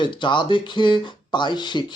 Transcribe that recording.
যা দেখে তাই শেখে।